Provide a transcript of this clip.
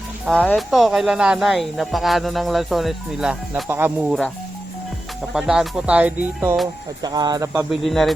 Eto, kay nanay, napakano ng lansones nila, napakamura. Napadaan po tayo dito at saka napabili na rin.